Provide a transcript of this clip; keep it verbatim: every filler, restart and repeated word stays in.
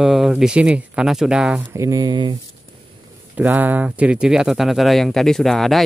Di sini karena sudah ini sudah ciri-ciri atau tanda-tanda yang tadi sudah ada.